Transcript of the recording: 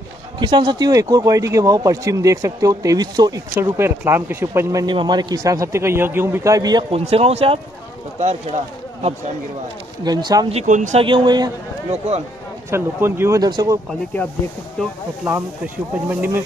किसान साथियों, एक और क्वालिटी के भाव पर्ची में देख सकते हो, 2361 रुपये रतलाम कृषि उपज मंडी में हमारे किसान साथी का यह गेहूँ बिका है। भैया कौन से गाँव से आप? खेड़ा। घनश्याम जी, कौन सा गेहूँ है ये? लोकन। अच्छा, लोकन गेहूँ है। दर्शकों, क्वालिटी आप देख सकते हो रतलाम कृषि उपज मंडी में।